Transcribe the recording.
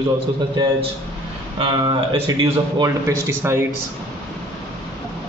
Also, such as residues of old pesticides.